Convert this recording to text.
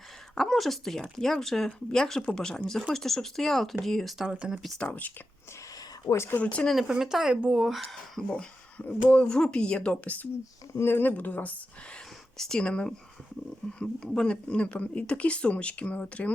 А може стояти, як же по бажанню. Захочете, щоб стояло, тоді ставите на підставочки. Ось, кажу, ціни не пам'ятаю, бо в групі є допис. Не буду вас з цінами, бо не пам'ятаю. І такі сумочки ми отримали.